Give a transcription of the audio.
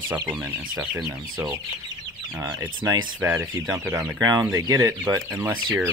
Supplement and stuff in them. So it's nice that if you dump it on the ground, they get it, but unless you're